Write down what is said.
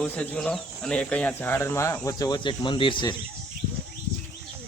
છે જૂનો, અને એક અહીંયા ઝાડમાં વચ્ચે વચ્ચે એક મંદિર છે.